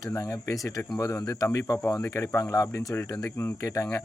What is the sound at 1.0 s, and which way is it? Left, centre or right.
Speech, left.